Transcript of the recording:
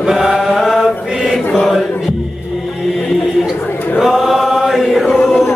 Ma fi qalbi.